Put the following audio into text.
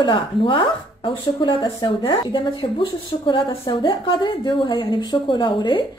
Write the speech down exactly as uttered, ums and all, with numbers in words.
Noir أو الشوكولاتة السوداء. إذا ما تحبوش الشوكولاتة السوداء قادرين ديروها يعني ب chocolat au lait.